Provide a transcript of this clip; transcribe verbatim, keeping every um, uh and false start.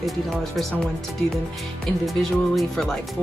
fifty dollars for someone to do them individually for like four.